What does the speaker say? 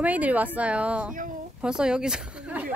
꼬맹이들이 왔어요. 벌써 여기서.